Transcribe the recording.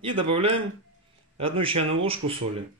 И добавляем 1 чайную ложку соли.